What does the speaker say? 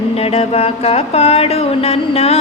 ಕನ್ನಡವ ಕಾಪಾಡು ನನ್ನ.